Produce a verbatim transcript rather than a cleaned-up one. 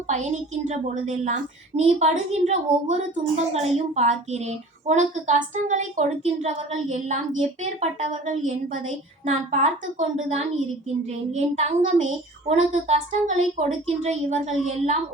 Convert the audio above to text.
பயணிக்கின்ற பொழுதெல்லாம் நீ படுகின்ற ஒவ்வொரு துன்பங்களையும் பார்க்கிறேன். உனக்கு கஷ்டங்களை கொடுக்கின்றவர்கள் எல்லாம் எப்பேற்பட்டவர்கள் என்பதை நான் பார்த்து கொண்டுதான் இருக்கின்றேன். என் தங்கமே, உனக்கு கஷ்டங்களை கொடுக்கின்ற இவர்கள் எல்லாம்.